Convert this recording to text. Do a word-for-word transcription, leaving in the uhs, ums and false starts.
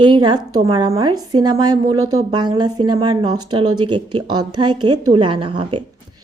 এই রাত তোমার আমার সিনেমায় মূলত বাংলা সিনেমার নস্টালজিক একটি অধ্যায়কে তুলে আনা হবে।